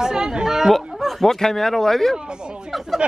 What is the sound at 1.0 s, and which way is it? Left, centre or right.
Speech, centre.